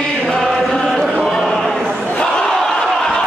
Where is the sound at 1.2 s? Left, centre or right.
Centre.